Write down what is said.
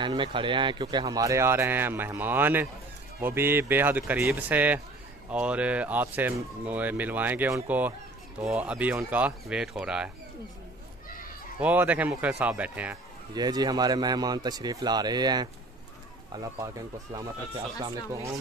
Line में खड़े हैं क्योंकि हमारे आ रहे हैं मेहमान, वो भी बेहद करीब से, और आपसे मिलवाएंगे उनको। तो अभी उनका वेट हो रहा है। वो देखें मुखलिस साहब बैठे हैं। ये जी हमारे मेहमान तशरीफ़ ला रहे हैं। अल्लाह पाक इनको सलामत रखे। अस्सलाम वालेकुम।